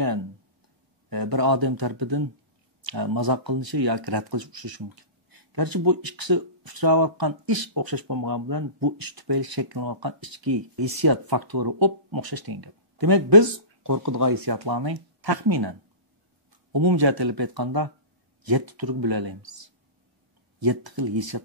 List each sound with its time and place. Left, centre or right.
1.1 s speech: right
16.7 s speech: right